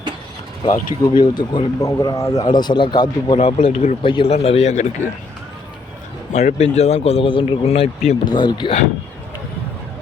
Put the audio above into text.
Plastic உபயோகத்தை குறைப்போங்கிறான். அது அடசலாக காற்று போகிறாப்புல இருக்கிற பையெல்லாம் நிறையா கிடக்கு. மழை பெஞ்சால் தான் கொத கொதன்னு இருக்குன்னா இப்பயும் இப்படி தான் இருக்குது.